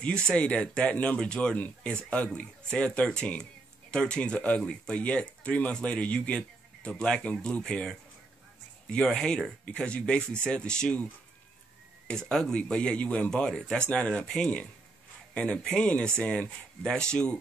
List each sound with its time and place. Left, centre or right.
0.0 s a man's voice: centre
12.3 s a man's voice: centre